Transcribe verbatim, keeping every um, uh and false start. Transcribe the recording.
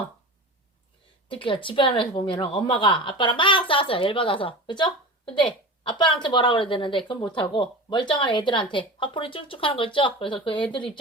특히 집안에서 보면은 엄마가 아빠랑 막 싸웠어요. 열받아서. 그죠? 근데 아빠한테 뭐라 그래야 되는데 그건 못하고 멀쩡한 애들한테 화풀이 쭉쭉 하는 거 있죠? 그래서 그 애들 입장.